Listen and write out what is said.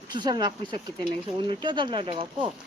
주사를 맞고 있었기 때문에 그래서 오늘 쪄달라 그래갖고.